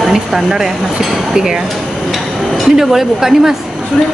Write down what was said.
Ini standar ya, nasi putih ya. Ini udah boleh buka nih, Mas?